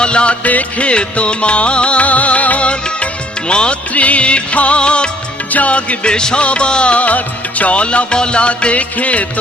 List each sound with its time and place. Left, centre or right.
0.0 s music of bollywood: left
0.4 s music: left
3.5 s music of bollywood: left
3.9 s music of bollywood: left
5.5 s music: left